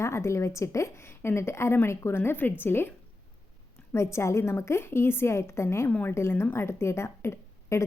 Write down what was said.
അതിൽ വെച്ചിട്ട് എന്നിട്ട് അരമണിക്കൂറൊന്ന് ഫ്രിഡ്ജിൽ വെച്ചാൽ നമുക്ക് ഈസി ആയിട്ട് തന്നെ മോൾഡിൽ നിന്നും അടർത്തിയിട്ട്.